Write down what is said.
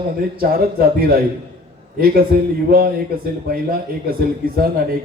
मध्ये चारच जाती राहील. एक असेल युवा, एक असेल महिला, एक असेल किसान आणि एक.